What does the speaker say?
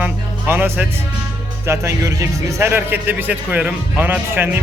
Ana set zaten göreceksiniz. Her harekette bir set koyarım. Ana tükendiğim.